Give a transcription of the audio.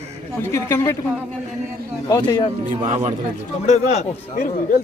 కొంచెం ఇది కింద పెట్టుకుందాం. చెయ్యాలి. మీ బాగా పడుతుంది.